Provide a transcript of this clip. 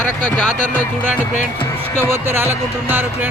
సారక్క జాతరలో చూడండి ఫ్రెండ్స్, ఇసుక పోతే రాలకుంటున్నారు ఫ్రెండ్స్.